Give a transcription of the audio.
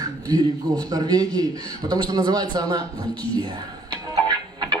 Берегов Норвегии, потому что называется она «Валькирия».